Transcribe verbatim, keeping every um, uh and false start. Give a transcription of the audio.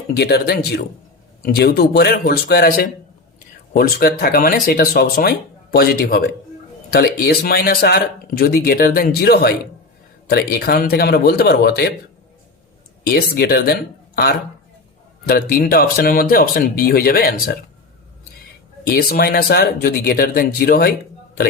Greater than zero. যেহেতু উপরের whole square আছে, হোল স্কোয়ার থাকা মানে সেটা সবসময় পজিটিভ হবে। তাহলে এস মাইনাস আর যদি greater than zero হয়, তাহলে এখান থেকে আমরা বলতে পারবো অতএব S greater than আর। তাহলে তিনটা অপশানের মধ্যে অপশান বি হয়ে যাবে answer. S minus আর যদি greater than zero হয়, তাহলে।